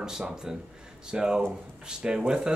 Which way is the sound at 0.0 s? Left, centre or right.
Centre.